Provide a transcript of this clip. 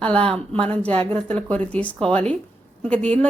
అలా మనం జాగ్రత్తలు కొని తీసుకోవాలి. ఇంకా దీనిలో.